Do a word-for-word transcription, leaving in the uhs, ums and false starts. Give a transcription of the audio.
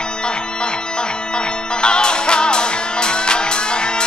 (no speech)